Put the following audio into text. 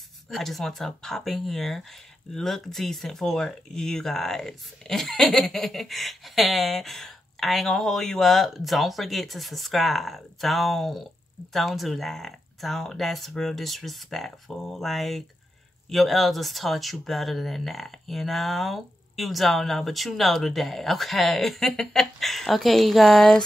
I just want to pop in here, look decent for you guys. And I ain't gonna hold you up. Don't forget to subscribe. Don't do that. Don't. That's real disrespectful. Like, your elders taught you better than that, you know? You don't know, but you know today, okay? Okay, you guys.